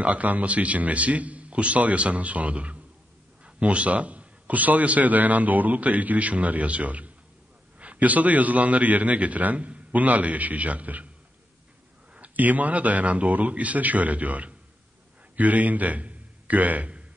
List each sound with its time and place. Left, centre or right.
0.0 s a man's voice: right
12.1 s a man's voice: right